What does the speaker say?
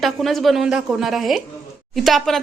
टाकूनच बनवून दाखवणार आहे. इथं आपण.